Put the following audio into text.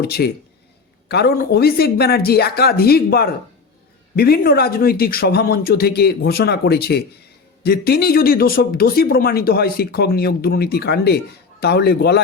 করছে। কারণ অভিষেক ব্যানার্জি একাধিকবার বিভিন্ন রাজনৈতিক সভামঞ্চ থেকে ঘোষণা করেছে যে তিনি যদি দোষী প্রমাণিত হয় শিক্ষক নিয়োগ দুর্নীতি কাণ্ডে, তাহলে গলা।